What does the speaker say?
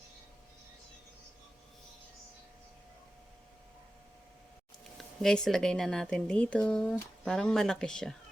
Guys, lagay na natin dito. Parang malaki siya.